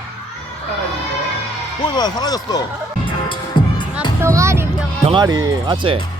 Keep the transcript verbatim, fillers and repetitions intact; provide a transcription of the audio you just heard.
어, 뭐야, 사라졌어. 아, 병아리, 병아리. 병아리 맞지?